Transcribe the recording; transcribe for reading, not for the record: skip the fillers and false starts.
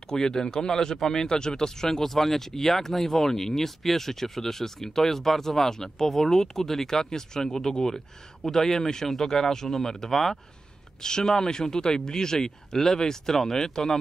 Jedynką. Należy pamiętać, żeby to sprzęgło zwalniać jak najwolniej, nie spieszyć się przede wszystkim. To jest bardzo ważne. Powolutku, delikatnie sprzęgło do góry. Udajemy się do garażu numer 2. Trzymamy się tutaj bliżej lewej strony. To nam